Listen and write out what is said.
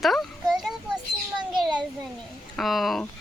তো? কলকাতা পশ্চিমবঙ্গের রাজধানী। ও।